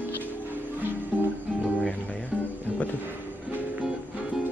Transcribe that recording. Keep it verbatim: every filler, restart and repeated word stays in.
Lumayan lah ya. Apa tuh?